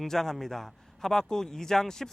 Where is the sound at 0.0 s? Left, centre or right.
Centre.